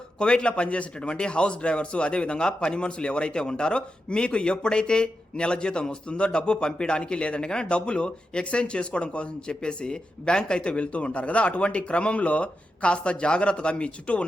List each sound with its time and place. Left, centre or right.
0.2 s a man's voice: left